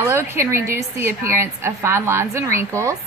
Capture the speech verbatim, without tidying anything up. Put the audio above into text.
Aloe can reduce the appearance of fine lines and wrinkles.